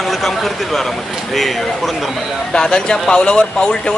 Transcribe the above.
चांगलं काम करतील बारामती हे पुरंदरमध्ये. दादांच्या पावलावर पाऊल ठेवून.